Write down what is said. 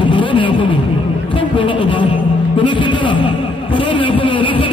Corona ya kuma kan kora uba ina kaddara, corona ya kuma.